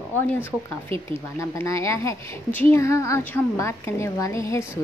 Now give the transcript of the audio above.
Audience को काफ़ी दीवाना बनाया है। जी हाँ, आज हम बात करने वाले हैं।